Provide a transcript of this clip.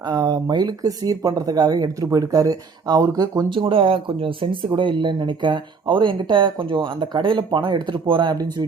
மயிலுக்கு சீர் பண்ணுறதுக்காக எடுத்துகிட்டு போயிருக்காரு. அவருக்கு கொஞ்சம் கூட கொஞ்சம் சென்ஸு கூட இல்லைன்னு நினைக்கிறேன். அவரு என்கிட்ட கொஞ்சம் அந்த கடையில் பணம் எடுத்துகிட்டு போகிறேன் அப்படின்னு சொல்லி.